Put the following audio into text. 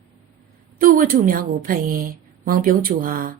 သူ့ဝတ္ထုများကိုဖတ်ရင်းမောင်ပြုံးချိုဟာ။